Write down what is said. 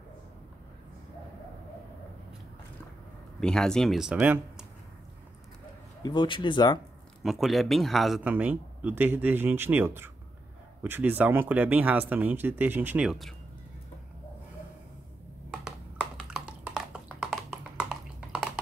Bem rasinha mesmo, tá vendo? E vou utilizar uma colher bem rasa também do detergente neutro. Vou utilizar uma colher bem rasa também de detergente neutro.